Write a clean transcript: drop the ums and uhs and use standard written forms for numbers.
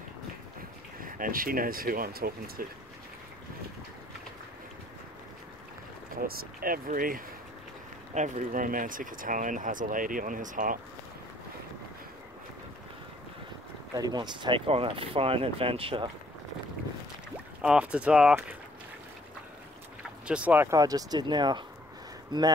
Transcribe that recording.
And she knows who I'm talking to. Because every romantic Italian has a lady on his heart that he wants to take on a fine adventure after dark, just like I just did now.